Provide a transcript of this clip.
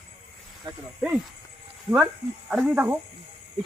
এই ইমান আরে দেখো।